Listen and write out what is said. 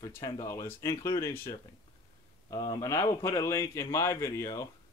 For $10, including shipping. And I will put a link in my video.